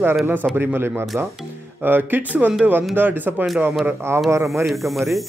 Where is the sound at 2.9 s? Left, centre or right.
Right.